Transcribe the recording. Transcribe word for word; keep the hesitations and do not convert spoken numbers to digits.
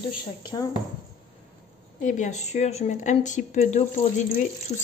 De chacun. Et bien sûr, je vais mettre un petit peu d'eau pour diluer tout.